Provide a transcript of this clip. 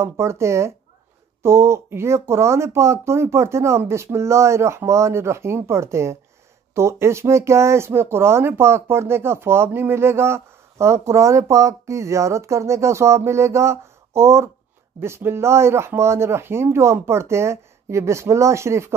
हम पढ़ते हैं तो ये कुरान पाक तो नहीं पढ़ते ना, हम बिस्मिल्लाहिर्रहमानिर्रहीम पढ़ते हैं। तो इसमें क्या है, इसमें कुरान पाक पढ़ने का सवाब नहीं मिलेगा, हाँ कुरान पाक की ज़ियारत करने का सवाब मिलेगा। और बिस्मिल्लाहिर्रहमानिर्रहीम जो हम पढ़ते हैं ये बिस्मिल्लाह शरीफ का।